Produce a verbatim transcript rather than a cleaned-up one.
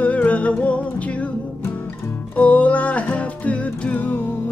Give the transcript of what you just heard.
I want you, all I have to do.